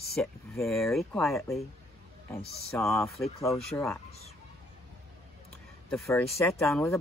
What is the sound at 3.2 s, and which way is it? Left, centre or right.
Speech, centre.